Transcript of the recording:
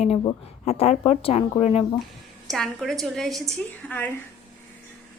নেব আর তারপর চান করে নেব। চান করে চলে এসেছি আর।